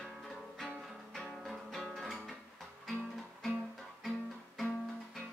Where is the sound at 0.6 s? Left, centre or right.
Centre.